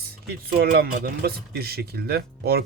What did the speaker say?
Hiç zorlanmadan basit bir şekilde.